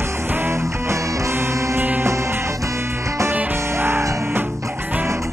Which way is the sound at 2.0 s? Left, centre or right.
Right.